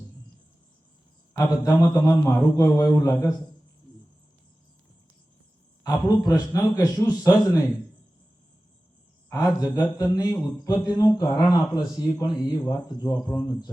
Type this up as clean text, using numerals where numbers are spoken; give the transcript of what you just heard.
આ બધામાં તમારે મારું કોઈ હોય એવું લાગે છે? આપણું પર્સનલ કશું સજ નહીં. આ જગતની ઉત્પત્તિનું કારણ આપણે છીએ, પણ એ વાત જો આપણને.